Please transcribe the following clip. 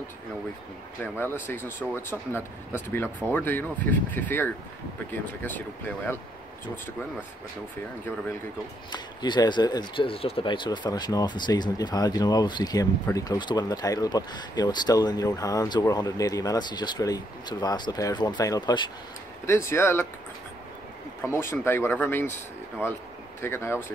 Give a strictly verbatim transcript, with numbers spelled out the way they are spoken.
You know, we've been playing well this season, so it's something that, that's to be looked forward to. You know, if you, if you fear big games like this, you don't play well. So it's to go in with, with no fear and give it a real good go. You say, is it, is it just about sort of finishing off the season that you've had? You know, obviously came pretty close to winning the title, but you know, it's still in your own hands over a hundred and eighty minutes. You just really sort of ask the players one final push. It is, yeah. Look, promotion by whatever means, you know, I'll take it now. Obviously.